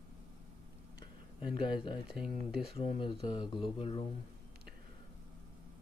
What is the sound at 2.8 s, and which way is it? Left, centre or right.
Speech, left.